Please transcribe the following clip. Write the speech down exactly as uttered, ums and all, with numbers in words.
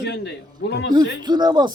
Bulamazsa Üstüne bas.